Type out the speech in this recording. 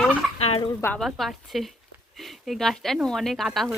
আর ওর বাবা পারছে। এই গাছটায় না অনেক আতা হয়ে।